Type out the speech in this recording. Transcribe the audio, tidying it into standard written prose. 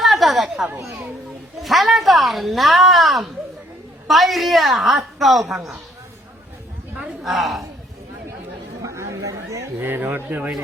খেলাটা দেখাবো। খেলাটার নাম পাইরিয়া হাত পাও ভাঙা। হ্যাঁ। রড দিয়ে।